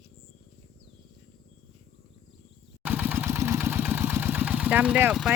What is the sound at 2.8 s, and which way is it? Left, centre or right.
Vehicle, centre.